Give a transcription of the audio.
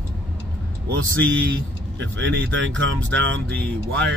We'll see if anything comes down the wire.